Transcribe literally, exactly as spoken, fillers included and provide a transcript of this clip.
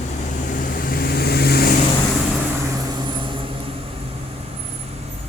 (no speech)